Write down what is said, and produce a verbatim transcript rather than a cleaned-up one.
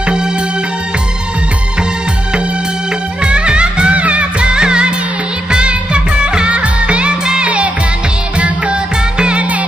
(no speech)